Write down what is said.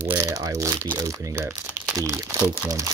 Where I will be opening up the Pokemon.